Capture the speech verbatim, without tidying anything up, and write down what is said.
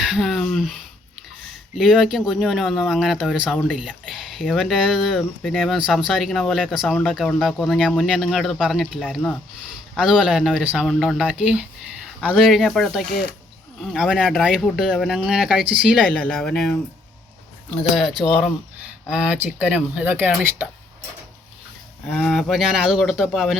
ഉം, ലിയോയ്ക്കും കുഞ്ഞുവിനും ഒന്നും അങ്ങനത്തെ ഒരു സൗണ്ടില്ല. ഇവന്റെ പിന്നെ ഇവൻ സംസാരിക്കണ പോലെയൊക്കെ സൗണ്ടൊക്കെ ഉണ്ടാക്കുമെന്ന് ഞാൻ മുന്നേ നിങ്ങളുടെ അടുത്ത് പറഞ്ഞിട്ടില്ലായിരുന്നോ? അതുപോലെ തന്നെ ഒരു സൗണ്ട് ഉണ്ടാക്കി. അത് കഴിഞ്ഞപ്പോഴത്തേക്ക് അവന് ആ ഡ്രൈ ഫുഡ് അവനങ്ങനെ കഴിച്ച് ശീലമില്ലല്ലോ. അവന് ഇത് ചോറും ആ, ചിക്കനും ഇതൊക്കെയാണ് ഇഷ്ടം. അപ്പോൾ ഞാൻ അത് കൊടുത്തപ്പോൾ അവന്.